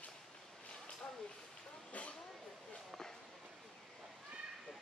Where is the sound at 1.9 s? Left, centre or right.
Left.